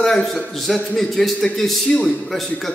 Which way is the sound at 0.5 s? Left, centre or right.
Centre.